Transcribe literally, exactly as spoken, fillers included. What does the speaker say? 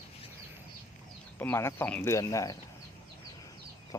ประมาณสักสองเดือนได้